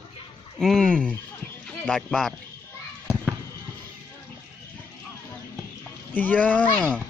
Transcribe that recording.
ដាច់បាត់។ អាយ៉ា។